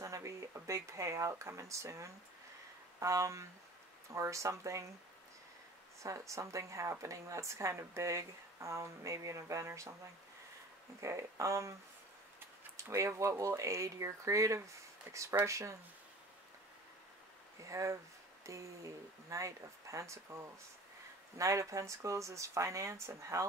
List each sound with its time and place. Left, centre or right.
0.0 s speech: right
6.0 s speech: right
11.0 s speech: right
17.6 s speech: right